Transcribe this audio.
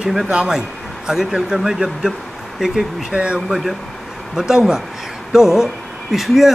में काम आई। आगे चलकर मैं जब जब एक एक विषय आऊँगा जब बताऊँगा। तो इसलिए।